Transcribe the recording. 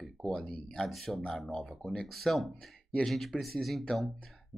Clicou ali em adicionar nova conexão e a gente precisa então